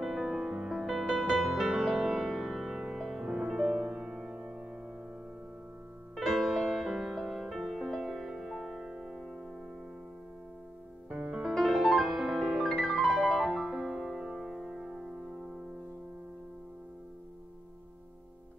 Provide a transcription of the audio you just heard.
(no speech)